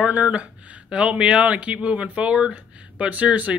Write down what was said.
Partner to help me out and keep moving forward. But seriously,